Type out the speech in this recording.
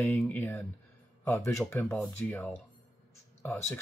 In Visual Pinball GL.